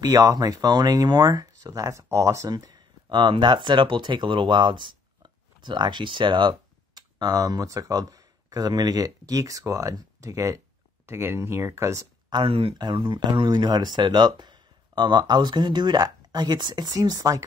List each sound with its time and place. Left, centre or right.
0.0 s speech: right
2.5 s speech: right
12.3 s speech: right